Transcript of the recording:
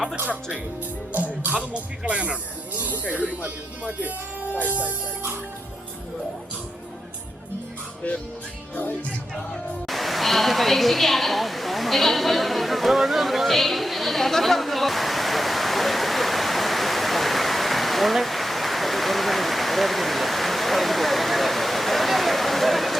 അത് ചർച്ച ചെയ്യും. അത് മുക്കിക്കളയാനാണ്. അപേക്ഷിക്കുകയാണ്. നിങ്ങൾ ചെയ്യും. ഓൺലൈൻ.